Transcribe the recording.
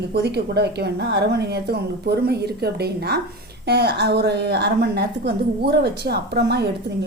கொதிக்க கூட வைக்க வேண்டாம். அரை மணி நேரத்துக்கு உங்களுக்கு பொறுமை இருக்குது அப்படின்னா ஒரு அரை மணி நேரத்துக்கு வந்து ஊற வச்சு அப்புறமா எடுத்து நீங்கள்.